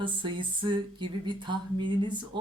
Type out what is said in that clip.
Sayısı gibi bir tahmininiz.